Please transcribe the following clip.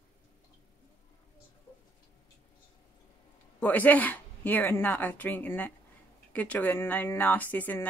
What is it? You're a nutter drinking that. Good job there's no nasties in there.